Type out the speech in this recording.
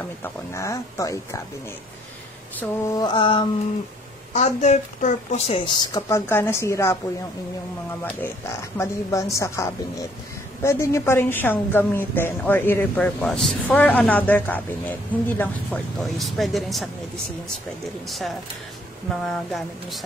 Gamit ako na toy cabinet. So, other purposes, kapag ka nasira po yung inyong mga maleta, maliban sa cabinet, pwede nyo pa rin siyang gamitin or i-repurpose for another cabinet. Hindi lang for toys. Pwede rin sa medicines, pwede rin sa mga gamit nyo sa